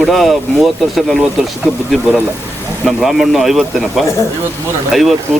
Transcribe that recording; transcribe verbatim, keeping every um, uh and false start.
ಕೂಡ ಮೂವತ್ತು ವರ್ಷ ನಲ್ವತ್ತು ವರ್ಷಕ್ಕೆ ಬುದ್ಧಿ ಬರಲ್ಲ. ನಮ್ಮ ರಾಮಣ್ಣ ಐವತ್ತೇನಪ್ಪ, ಐವತ್ಮೂರು.